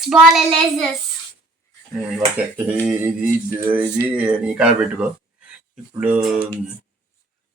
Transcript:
Ball erasers. Okay, ఇది నీ కాడ పెట్టుకో ఇప్పుడు.